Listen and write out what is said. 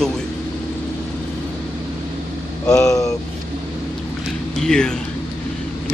With. Yeah.